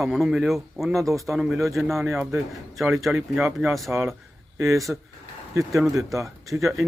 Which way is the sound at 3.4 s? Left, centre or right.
Centre.